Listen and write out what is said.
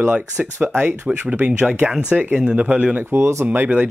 Like 6'8", which would have been gigantic in the Napoleonic Wars, and maybe they